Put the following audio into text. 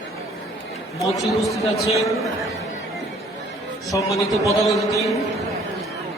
মঞ্চে উপস্থিত আছেন সম্মানিত প্রধান অতিথি।